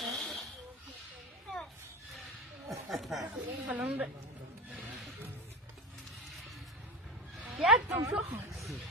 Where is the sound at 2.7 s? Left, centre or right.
Centre.